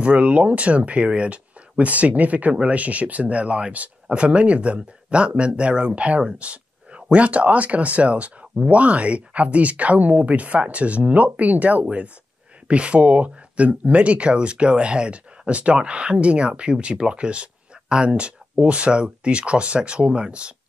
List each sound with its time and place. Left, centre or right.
0.0 s speech: right